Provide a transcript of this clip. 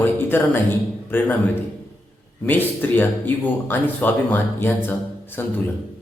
इतरांनाही प्रेरणा मिळते. मेष स्त्रिया, इगो आणि स्वाभिमान यांचं संतुलन.